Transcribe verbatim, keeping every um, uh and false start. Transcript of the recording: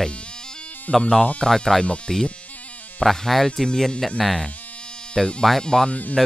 តំណក្រោយៗមកទៀត ប្រហែលជាមានអ្នកណាទៅបែរបន់នៅ។